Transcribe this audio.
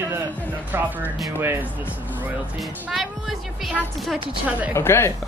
The proper new way is this is royalty. My rule is your feet have to touch each other. Okay.